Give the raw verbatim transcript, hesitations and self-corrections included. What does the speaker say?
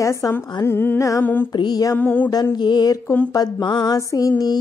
பாயசம் அன்னமும் பிரியமுடன் ஏற்கும் பத்மாசினி.